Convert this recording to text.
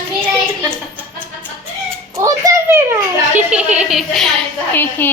कोथिंबीर आहे.